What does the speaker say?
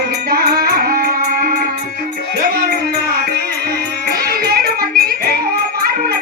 గోవిందా. ఎవరున్నది? నీ ఏడు మంది కుమారుల.